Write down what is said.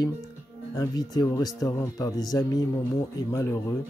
Invité au restaurant par des amis, Momo est malheureux.